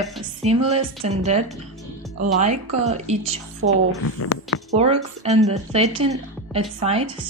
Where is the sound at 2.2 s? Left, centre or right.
Right.